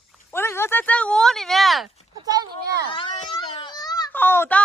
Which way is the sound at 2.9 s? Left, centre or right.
Centre.